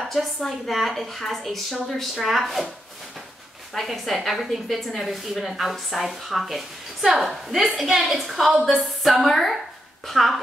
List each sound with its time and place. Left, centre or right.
0.0 s a sound: centre
0.5 s speech: centre
3.7 s speech: centre